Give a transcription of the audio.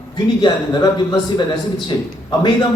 Günü geldiğinde Rabbim nasip ederse bitecek. Ama meydan.